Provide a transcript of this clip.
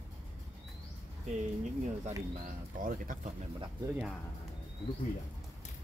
Thì những gia đình mà có được cái tác phẩm này mà đặt giữa nhà chú Đức Huy ạ.